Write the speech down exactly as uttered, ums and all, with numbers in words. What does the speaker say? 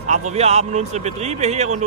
Aber wir haben unsere Betriebe hier und